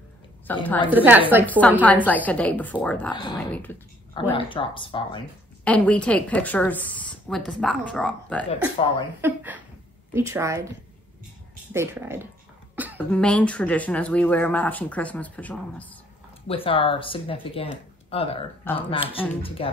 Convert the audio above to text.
Sometimes for the past like 4 years. Sometimes like a day before that, maybe just our backdrop's falling. And we take pictures with this backdrop, but that's falling. We tried. They tried. The main tradition is we wear matching Christmas pajamas. With our significant other, not matching together.